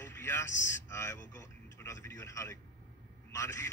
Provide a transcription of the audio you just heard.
OBS. I will go into another video on how to monitor.